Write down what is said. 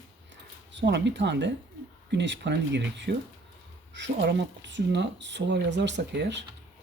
Sonra bir tane de güneş paneli gerekiyor. Şu arama kutusuna solar yazarsak eğer.